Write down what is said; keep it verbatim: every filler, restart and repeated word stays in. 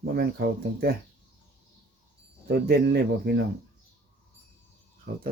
บ่แม่นเขาตั้งแต่ ตัวเด่นเลยบ่พี่น้อง เขา